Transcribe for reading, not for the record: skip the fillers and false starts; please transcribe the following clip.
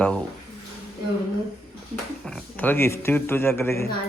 എത്ര ഗിഫ്റ്റ് കിട്ടും ചക്കരക്ക്?